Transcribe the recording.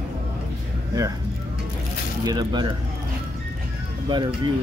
There, you get a better view.